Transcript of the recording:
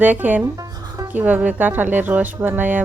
দেখেন কিভাবে কাঁঠালের রস বানায়।